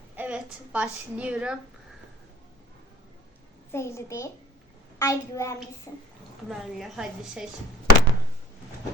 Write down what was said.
Evet, başlıyorum. Zehirli değil. Ay, güvenlisin. Güvenli, hadi seç.